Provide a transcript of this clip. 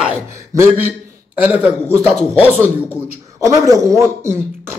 Maybe NFF will go start to hustle new coach, or maybe they will want.